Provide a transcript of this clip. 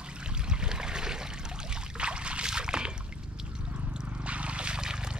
(no speech)